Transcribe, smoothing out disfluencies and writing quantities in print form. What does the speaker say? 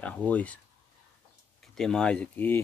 Arroz. O que tem mais aqui?